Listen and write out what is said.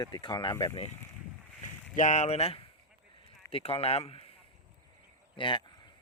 ติดคลองน้ำแบบนี้ ยาวเลยนะ ติดคลองน้ำ เนี่ยฮะ